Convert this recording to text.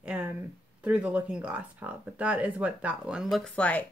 Through the Looking Glass palette. But that is what that one looks like.